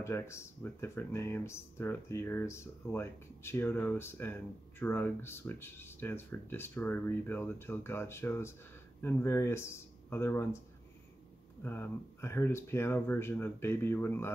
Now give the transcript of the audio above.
Projects with different names throughout the years, like Chiodos and Drugs, which stands for Destroy, Rebuild Until God Shows, and various other ones. I heard his piano version of Baby You Wouldn't Last.